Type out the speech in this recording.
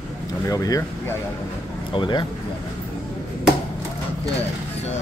Want me over here? Yeah. Over there? Yeah. Okay, so.